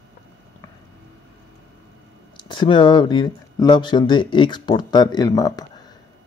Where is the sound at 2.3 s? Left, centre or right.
Centre.